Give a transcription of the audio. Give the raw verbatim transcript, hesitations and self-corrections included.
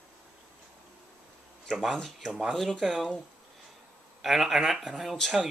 You're my, you're my little girl. And, and, I, and I'll tell